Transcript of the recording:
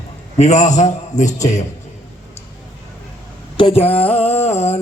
വിവാഹ നിശ്ചയം.